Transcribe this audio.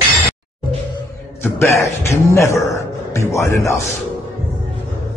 The bag can never be wide enough.